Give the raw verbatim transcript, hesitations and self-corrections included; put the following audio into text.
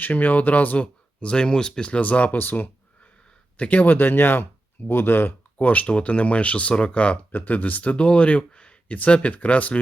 Чим я одразу займусь після запису. Таке видання буде коштувати не менше сорока-п'ятдесяти доларів, і це підкреслює.